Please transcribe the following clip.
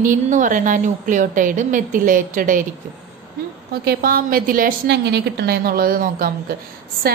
എന്ന് പറയുന്ന ആ ന്യൂക്ലിയോടൈഡ് മെത്തിലേറ്റഡ് ആയിരിക്കും. ഓക്കെ, അപ്പോൾ ആ മെത്തിലേഷൻ എങ്ങനെ കിട്ടണമെന്നുള്ളത് നോക്കാം നമുക്ക്.